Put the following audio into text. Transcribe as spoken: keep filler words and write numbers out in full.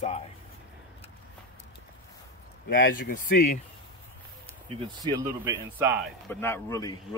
Side. Now, as you can see, you can see a little bit inside, but not really, really.